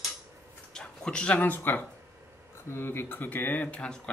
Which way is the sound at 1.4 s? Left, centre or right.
Left.